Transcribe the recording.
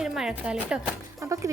ഒരു മഴക്കാലം കേട്ടോ. അപ്പോൾ.